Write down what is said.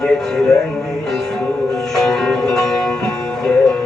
Getiren mi suçlu?